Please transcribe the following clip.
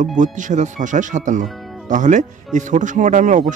32,657। তাহলে এই ছোট সংখ্যাটা আমি অবশ্যই।